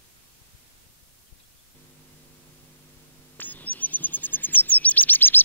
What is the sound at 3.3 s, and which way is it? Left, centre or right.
Chirp, left.